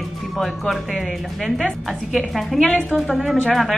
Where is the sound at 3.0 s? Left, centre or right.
Centre.